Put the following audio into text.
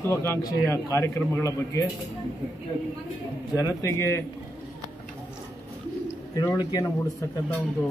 ಮಹತ್ವಾಕಾಂಕ್ಷೆಯ ಕಾರ್ಯಕ್ರಮಗಳ ಬಗ್ಗೆ ಜನತೆಗೆ ತಿಳುವಳಿಕೆಯನ್ನು ಮೂಡಿಸ್ತಕ್ಕಂಥ ಒಂದು.